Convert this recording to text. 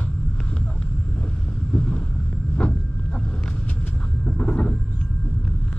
(no speech)